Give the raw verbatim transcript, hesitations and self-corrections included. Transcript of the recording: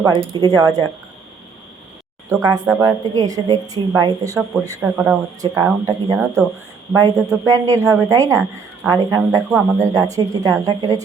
বাড়ির দিকে যাওয়া যাক। তো কাঁচরাপাড়া থেকে এসে দেখছি বাড়িতে সব পরিষ্কার করা হচ্ছে। কারণটা কি জানো তো, বাড়িতে তো প্যান্ডেল হবে, তাই না? আর এখানে দেখো আমাদের গাছের যে ডালটা কেটেছে।